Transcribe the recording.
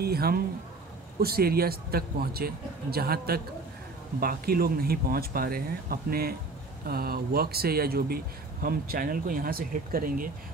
हम उस एरिया तक पहुँचे जहाँ तक बाकी लोग नहीं पहुँच पा रहे हैं अपने वर्क से या जो भी। हम चैनल को यहाँ से हिट करेंगे।